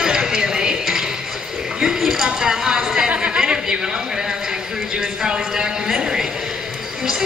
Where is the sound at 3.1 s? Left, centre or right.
Right.